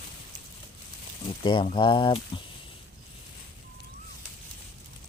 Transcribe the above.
อีกแต้มครับ